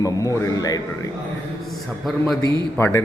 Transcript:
Memorial library. Sabarmati പഠന.